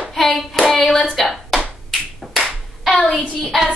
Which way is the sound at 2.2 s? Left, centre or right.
Centre.